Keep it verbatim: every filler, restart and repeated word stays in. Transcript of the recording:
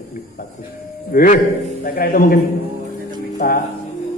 Lebih bagus. Eh. Saya kira itu mungkin, Pak.